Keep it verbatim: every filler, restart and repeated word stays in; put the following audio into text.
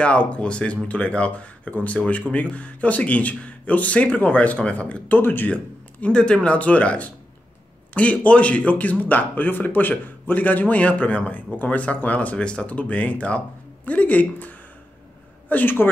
Algo com vocês muito legal que aconteceu hoje comigo, que é o seguinte: eu sempre converso com a minha família, todo dia, em determinados horários. E hoje eu quis mudar. Hoje eu falei, poxa, vou ligar de manhã pra minha mãe, vou conversar com ela, saber se tá tudo bem e tal. E liguei. A gente conversou.